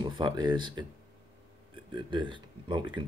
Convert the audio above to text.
The fact is, the mounted